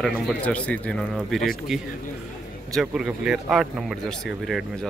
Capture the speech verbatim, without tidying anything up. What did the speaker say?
Number Jersey जिन्होंने अभी red की, जयपुर का प्लेयर आठ नंबर जर्सी अभी रेड में जा।